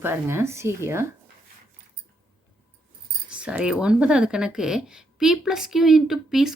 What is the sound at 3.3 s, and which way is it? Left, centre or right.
Speech, centre.